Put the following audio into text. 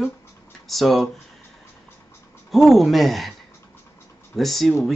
So, oh man, let's see what we